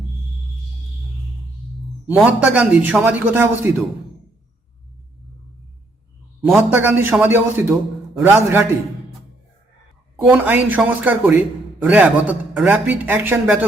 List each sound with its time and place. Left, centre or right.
2.0 s a man's voice: centre
6.4 s a man's voice: centre
10.2 s a man's voice: centre